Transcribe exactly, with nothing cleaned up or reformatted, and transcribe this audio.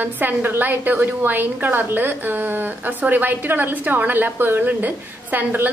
സെന്ററിലായിട്ട് ഒരു വൈൻ കളറിൽ, sorry white കളറിൽ സ്റ്റോൺ അല്ല, പേൾ ഉണ്ട്. സെന്ററിൽ.